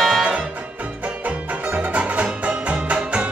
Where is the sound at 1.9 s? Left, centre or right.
Right.